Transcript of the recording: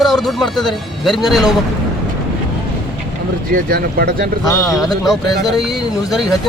ಅವ್ರು ದುಡ್ಡು ಮಾಡ್ತಿದ್ದಾರೆ, ಗರೀಬ್ ಜನ ಎಲ್ಲಿ ಹೋಗ್ಬೇಕು? ಅಂದ್ರೆ ಜನ ಬಡ ಜನರು. ಹಾಂ, ಅದಕ್ಕೆ ನಾವು ಪ್ರೆಸ್ದರಿಗೆ, ನ್ಯೂಸ್ದರಿಗೆ ಹೇಳ್ತೀವಿ.